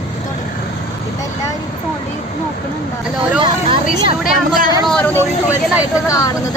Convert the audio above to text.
തുടങ്ങി. ഇപ്പൊ എല്ലാവരും ഇത് ഫോണിൽ നോക്കണുണ്ട്. അല്ല, ഓരോ മൂവീസിലൂടെയാണ് നമ്മൾ ഓരോ ഇൻഫ്ലുവൻസ് ആയിട്ട് കാണുന്നത്.